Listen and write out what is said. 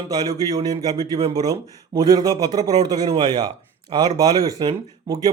Taluk union committee മെമ്പറും മുതിർന്ന പത്രപ്രവർത്തകനുമായ R Balakrishnan മുഖ്യ.